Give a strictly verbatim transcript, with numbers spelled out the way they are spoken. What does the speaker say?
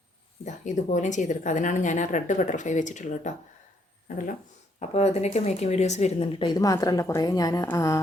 ഇതാ ഇതുപോലെയും ചെയ്തെടുക്കുക. അതിനാണ് ഞാൻ ആ റെഡ് ബട്ടർഫ്ലൈ വെച്ചിട്ടുള്ളത് കേട്ടോ. ഉണ്ടല്ലോ. അപ്പോൾ അതിനൊക്കെ മേക്കിംഗ് വീഡിയോസ് വരുന്നുണ്ട് കേട്ടോ. ഇത് മാത്രമല്ല, കുറേ ഞാൻ.